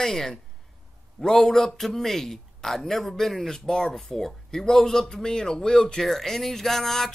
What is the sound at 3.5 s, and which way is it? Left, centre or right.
Speech, centre.